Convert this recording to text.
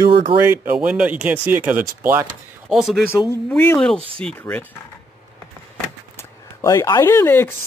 Sewer grate, a window. You can't see it because it's black. Also, there's a wee little secret. Like, I didn't